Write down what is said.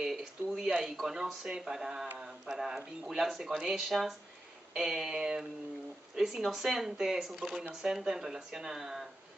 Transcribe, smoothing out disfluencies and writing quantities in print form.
Estudia y conoce para vincularse con ellas. Es inocente, es un poco inocente en relación a,